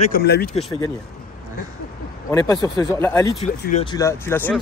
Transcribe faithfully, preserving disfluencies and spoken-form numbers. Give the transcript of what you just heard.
Comme la huit que je fais gagner. On n'est pas sur ce genre. Là, Ali, tu, tu, tu, tu l'assumes.